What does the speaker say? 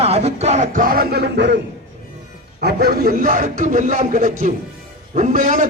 அதுக்கான காலங்களும் வரும். அப்பொழுது எல்லாருக்கும் எல்லாம் கிடைக்கும். உண்மையான.